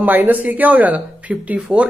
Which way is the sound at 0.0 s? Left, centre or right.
Right.